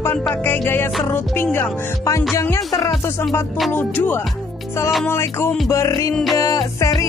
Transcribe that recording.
Pakai gaya serut pinggang, panjangnya 142. Assalamualaikum Berinda seri.